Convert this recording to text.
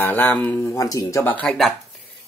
Làm hoàn chỉnh cho bác khách đặt.